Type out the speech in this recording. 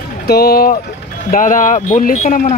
तो दादा बोलली का ना म्हणा.